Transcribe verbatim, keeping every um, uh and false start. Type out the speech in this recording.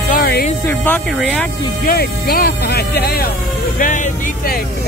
Sorry, instant fucking reaction. Good God damn. Man, V-Tech.